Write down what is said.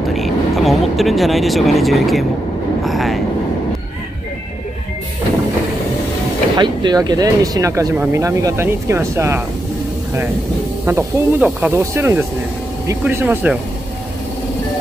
当に。多分思ってるんじゃないでしょうかね、JK も。はい。はい、というわけで西中島南方に着きました。はい、なんとホームドア稼働してるんですね。びっくりしましたよ。